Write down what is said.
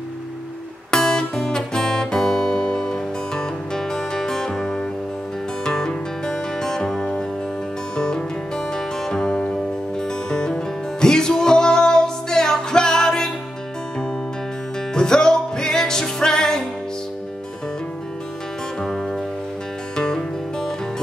These walls, they are crowded with old picture frames.